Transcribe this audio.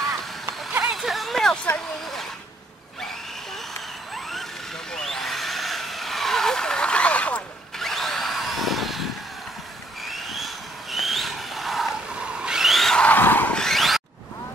我开车都没有声音了。为什么这么快？